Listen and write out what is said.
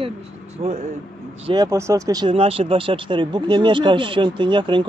Bo Dzieje Apostolskie 17:24. Bóg nie mieszka w świątyniach.